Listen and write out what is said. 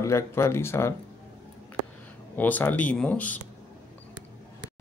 Darle a actualizar o salimos.